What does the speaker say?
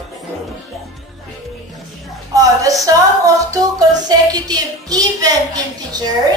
Oh, the sum of two consecutive even integers.